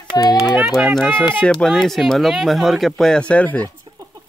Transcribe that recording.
Sí, es bueno, eso sí es buenísimo, es lo mejor que puede hacer, sí.